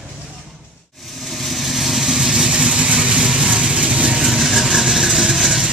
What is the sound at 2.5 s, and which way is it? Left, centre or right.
Vehicle, centre.